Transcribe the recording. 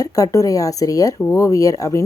கட்டுரை ஆசிரியர், ஓவியர் அப்படின்னு.